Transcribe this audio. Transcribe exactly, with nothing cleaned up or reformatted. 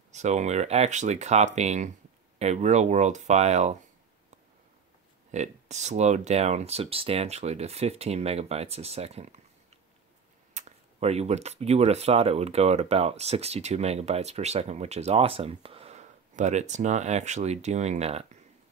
So when we were actually copying a real world file, it slowed down substantially to fifteen megabytes a second, where you would you would have thought it would go at about sixty-two megabytes per second, which is awesome, but it's not actually doing that.